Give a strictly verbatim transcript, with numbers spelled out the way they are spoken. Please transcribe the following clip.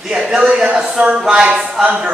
The ability to assert rights under